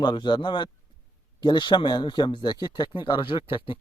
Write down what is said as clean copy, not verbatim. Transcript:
Üzerine ve gelişemeyen ülkemizdeki teknik arıcılık teknik.